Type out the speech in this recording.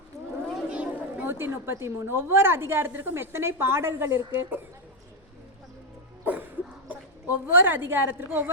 133. ஒவ்வொரு அதிகாரத்திற்கும் எத்தனை பாடல்கள் இருக்கு? ஒவ்வொரு அதிகாரத்திற்கும் ஒவ்வொரு